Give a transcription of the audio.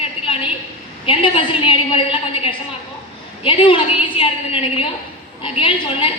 எடுத்துக்கலாம். நீ எந்த பஸ்ஸில் நீ அடிக்க போகிற, இதெல்லாம் கொஞ்சம் கஷ்டமாக இருக்கும். எது உனக்கு ஈஸியாக இருக்குதுன்னு நினைக்கிறியோ கேர்ள்ஸ் ஒன்று.